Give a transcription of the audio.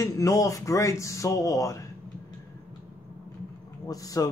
North Great Sword. What's so